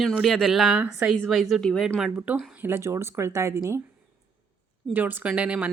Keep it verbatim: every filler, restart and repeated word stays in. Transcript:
ನೋಡಿ, ಅದೆಲ್ಲ size wise divide ಮಾಡಿಬಿಟ್ಟು ಎಲ್ಲ ಜೋಡಿಸ್ಕೊಳ್ತಾ ಇದ್ದೀನಿ. ಜೋಡಿಸ್ಕೊಂಡೇನೆ ಮನೆ.